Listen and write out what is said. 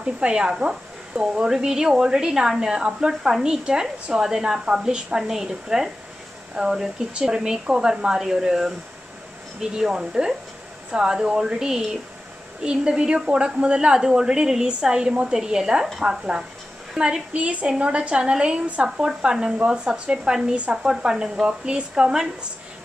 Notify ஆகும். So ஒரு video already நான் அப்லோட் பண்ணிட்டேன். ஸோ அதை நான் பப்ளிஷ் பண்ண இருக்கிறேன். ஒரு கிச்சன் ஒரு மேக் ஓவர் மாதிரி ஒரு வீடியோ உண்டு. ஸோ அது ஆல்ரெடி இந்த வீடியோ போடக்கு முதல்ல அது ஆல்ரெடி ரிலீஸ் ஆயிருமோ தெரியலை, பார்க்கலாம். இது மாதிரி ப்ளீஸ் என்னோட சேனலையும் சப்போர்ட் பண்ணுங்க, சப்ஸ்கிரைப் பண்ணி சப்போர்ட் பண்ணுங்க. Please comments.